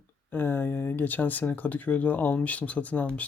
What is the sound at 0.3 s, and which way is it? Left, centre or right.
Speech, left.